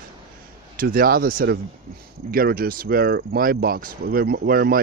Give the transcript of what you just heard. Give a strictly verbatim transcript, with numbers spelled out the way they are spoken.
to the other set of garages where my box, where, where my